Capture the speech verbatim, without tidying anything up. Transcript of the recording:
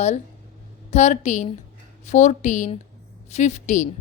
Thirteen, fourteen, fifteen.